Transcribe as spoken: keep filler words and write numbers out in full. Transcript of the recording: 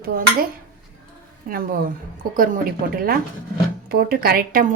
இப்போ வந்து நம்ம குக்கர் மூடி போட்டுடலாம். போட்டு கரெக்டாக.